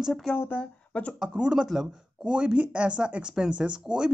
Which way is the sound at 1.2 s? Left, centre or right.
Centre.